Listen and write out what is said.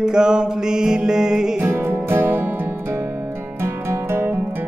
Completely.